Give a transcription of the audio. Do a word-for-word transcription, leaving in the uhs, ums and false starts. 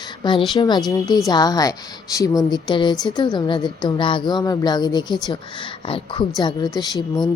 বানেশ্বর মাঝে মধ্যেই যাওয়া হয়, শিব মন্দিরটা রয়েছে তো, তোমরা তোমরা আগেও আমার ব্লগে দেখেছো। আর খুব জাগ্রত শিব মন্দির।